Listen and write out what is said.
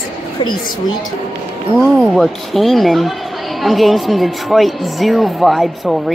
Pretty sweet. Ooh, a caiman. I'm getting some Detroit Zoo vibes over